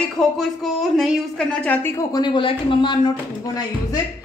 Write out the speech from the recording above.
खोको इसको नहीं यूज़ करना चाहती। खोको ने बोला कि मम्मा I am not gonna use it.